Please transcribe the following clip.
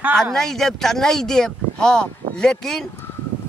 आ नहि देब तऽ नहि देब। हँ, लेकिन।